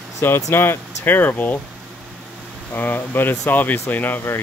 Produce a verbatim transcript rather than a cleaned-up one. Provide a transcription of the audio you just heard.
So it's not terrible, uh, but it's obviously not very